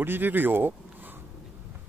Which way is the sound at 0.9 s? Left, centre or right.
Right.